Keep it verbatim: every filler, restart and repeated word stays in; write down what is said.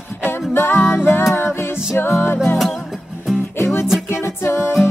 And my love is your love. It would take an eternity.